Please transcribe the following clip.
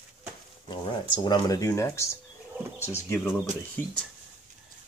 All right, so what I'm going to do next is just give it a little bit of heat.